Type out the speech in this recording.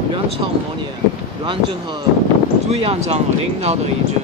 元朝末年，阮政和朱元璋领导的一支。